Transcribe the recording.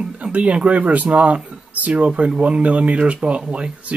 The engraver is not 0.1 millimeters, but like